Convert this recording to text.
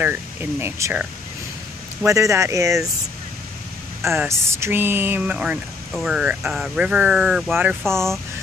In nature, whether that is a stream or a river, waterfall.